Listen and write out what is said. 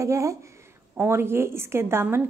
गया है। और ये इसके दामन।